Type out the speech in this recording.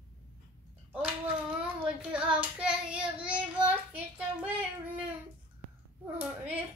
Allah,